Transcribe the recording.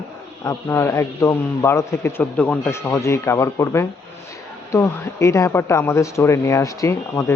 আপনার একদম 12 থেকে 14 ঘন্টা সহজেই কাভার করবে। তো এই ডায়াপারটা আমাদের স্টোরে নিয়ে আসছি। আমাদের।